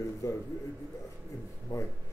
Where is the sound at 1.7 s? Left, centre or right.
Left.